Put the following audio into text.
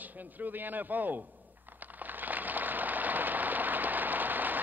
And through the NFO.